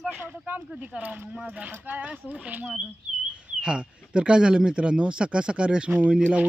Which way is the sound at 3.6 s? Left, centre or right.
Centre.